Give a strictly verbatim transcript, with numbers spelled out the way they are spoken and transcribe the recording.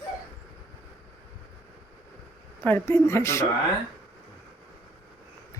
పడిపోయింది హర్ష. పెట్టుకుంటావా?